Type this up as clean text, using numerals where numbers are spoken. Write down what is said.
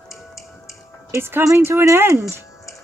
It's coming to an end.